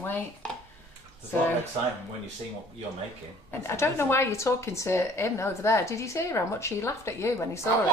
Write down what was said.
Wait. There's a lot of excitement when you see what you're making. And I don't know why you're talking to him over there. Did you see how much he laughed at you when he saw it?